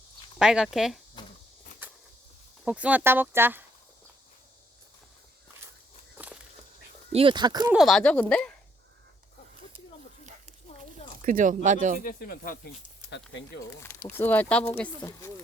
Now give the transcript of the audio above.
빨갛게. 복숭아 따먹자. 이거 다 큰 거 맞아, 근데? 그죠, 맞아. 빨갛게 됐으면 다 댕겨. 복숭아를 따보겠어.